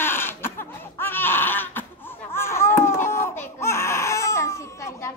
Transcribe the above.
じゃあ、私で持っていくので、赤ちゃんしっかり抱っ